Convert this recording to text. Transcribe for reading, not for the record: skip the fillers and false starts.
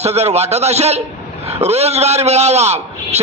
असं जर वाटत असेल, रोजगार मिळावा.